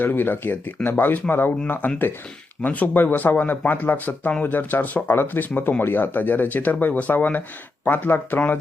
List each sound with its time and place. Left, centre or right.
0.0 s speech: left